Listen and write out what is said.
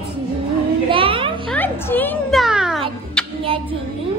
Dinda. A Dinda! A Dinda.